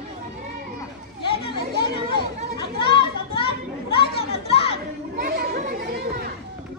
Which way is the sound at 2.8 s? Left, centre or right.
Centre.